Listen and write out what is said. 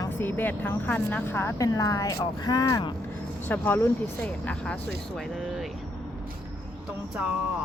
สีเบจทั้งคันนะคะ เป็นลายออกห้าง เฉพาะรุ่นพิเศษนะคะ สวยๆเลย ตรงจอ